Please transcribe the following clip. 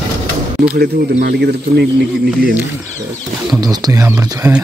वो खड़े थे उधर नाले की तरफ तो नहीं निकली है ना। तो दोस्तों यहाँ पर जो है।